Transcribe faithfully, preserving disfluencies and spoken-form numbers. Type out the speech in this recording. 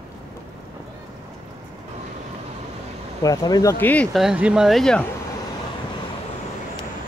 Pues la está viendo aquí, está encima de ella.